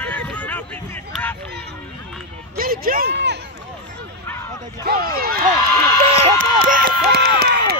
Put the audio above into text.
Get it, Q!